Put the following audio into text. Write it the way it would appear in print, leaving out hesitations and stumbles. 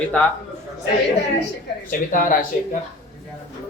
Savita Rajashekhar.